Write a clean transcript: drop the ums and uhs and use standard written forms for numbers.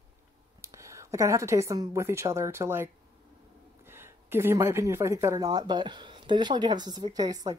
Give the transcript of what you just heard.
Like, I'd have to taste them with each other to, like, give you my opinion if I think that or not, but they definitely do have a specific taste. Like,